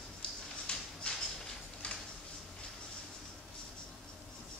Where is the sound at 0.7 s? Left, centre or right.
Left.